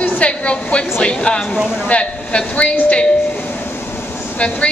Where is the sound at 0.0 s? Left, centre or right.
Left.